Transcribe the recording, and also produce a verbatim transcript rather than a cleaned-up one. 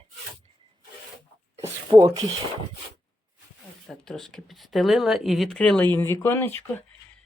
Спокій. Ось так трошки підстелила і відкрила їм віконечко.